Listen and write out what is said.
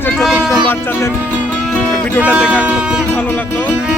ছোট ছোট বাচ্চাদের ভিডিওটা দেখা খুবই ভালো লাগলো।